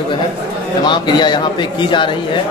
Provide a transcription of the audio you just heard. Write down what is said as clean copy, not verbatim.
हुए हैं। तमाम क्रिया यहाँ पे की जा रही है।